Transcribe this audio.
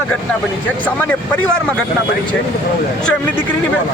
ઘટના બની છે, એક સામાન્ય પરિવારમાં ઘટના બની છે. શું એમની દીકરીની?